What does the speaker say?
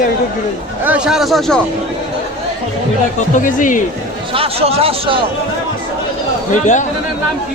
650। এটা কত কেজি? 700, 700। এটা?